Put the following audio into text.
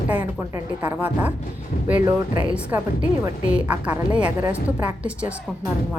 ఉంటాయి అనుకుంటండి. తర్వాత వీళ్ళు ట్రయల్స్ కాబట్టి బట్టి ఆ కర్రలే ఎగరేస్తూ ప్రాక్టీస్ చేసుకుంటున్నారు అనమాట.